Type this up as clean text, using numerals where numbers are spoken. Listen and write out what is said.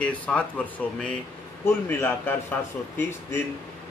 के 7 वर्षों में कुल मिलाकर 730 दिन।